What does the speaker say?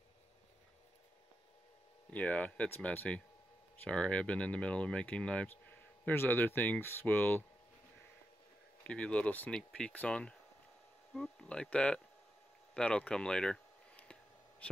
Yeah, it's messy. Sorry, I've been in the middle of making knives. There's other things we'll give you little sneak peeks on. Whoop, like that. That'll come later.